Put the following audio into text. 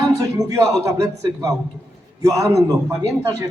Coś mówiła o tabletce gwałtu. Joanno, pamiętasz, jak